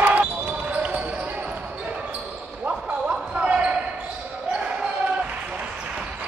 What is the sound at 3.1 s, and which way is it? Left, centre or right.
Basketball bounce, centre.